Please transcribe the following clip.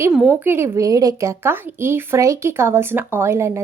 ఈ మూకిడి వేడెక్కాక ఈ ఫ్రైకి కావాల్సిన ఆయిల్ అన్నది.